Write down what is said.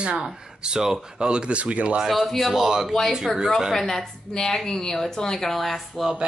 No. So, oh, look at this weekend live. So if you have a wife or girlfriend that's nagging you, it's only going to last a little bit.